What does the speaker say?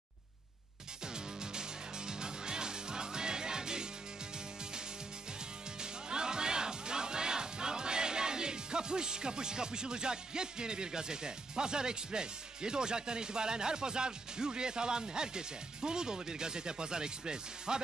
Kapış kapış kapışılacak yepyeni bir gazete. Pazar Ekspres. 7 Ocak'tan itibaren her pazar hürriyet alan herkese. Dolu dolu bir gazete Pazar Ekspres. Haber.